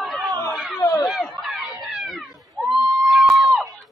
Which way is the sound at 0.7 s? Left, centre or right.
Left.